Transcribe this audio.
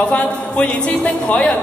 分。換言之，丁海寅。